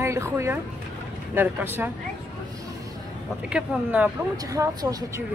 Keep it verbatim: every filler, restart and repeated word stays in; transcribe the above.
Hele goeie. Naar de kassa. Want ik heb een uh, bloemetje gehad, zoals dat jullie